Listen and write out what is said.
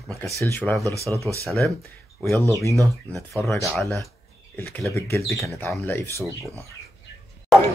ما تكسلش ولا يفضل الصلاة والسلام، ويلا بينا نتفرج على الكلاب الجلد كانت عاملة إيه في سوق الجمعة.